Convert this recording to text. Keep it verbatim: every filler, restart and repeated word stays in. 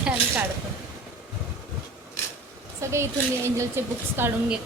आम्ही काढतो सगळे. इथून मी एंजलचे बुक्स काढून घेतले.